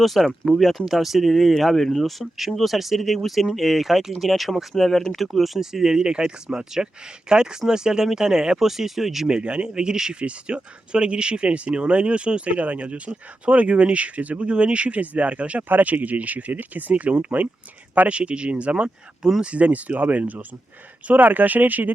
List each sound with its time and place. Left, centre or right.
0.0 s speech: centre
9.3 s speech: right
18.1 s speech: right